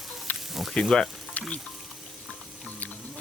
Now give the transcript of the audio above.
เอาขิงด้วย